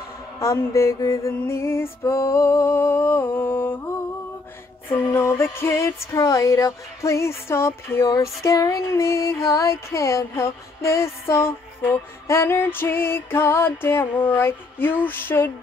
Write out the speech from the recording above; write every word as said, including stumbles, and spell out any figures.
I'm bigger than these bones. And all the kids cried out, please stop, you're scaring me. I can't help this awful energy. Goddamn right, you should.